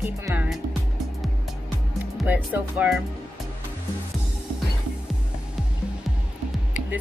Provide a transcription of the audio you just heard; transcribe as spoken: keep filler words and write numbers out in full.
Keep in mind. But so far, this